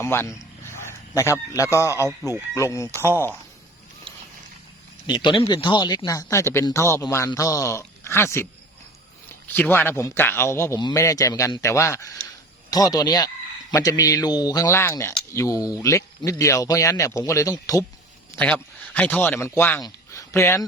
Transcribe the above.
วัน นะครับ แล้วก็เอาปลูกลงท่อ นี่ตัวนี้มันเป็นท่อเล็กนะ น่าจะเป็นท่อประมาณท่อ50คิดว่านะผมกะเอาเพราะผมไม่แน่ใจเหมือนกัน แต่ว่า ท่อตัวเนี้ย มันจะมีรูข้างล่างเนี่ย อยู่เล็กนิดเดียวเพราะฉะนั้นเนี่ยผมก็เลยต้องทุบนะครับ ให้ท่อเนี่ยมันกว้าง เพราะฉะนั้น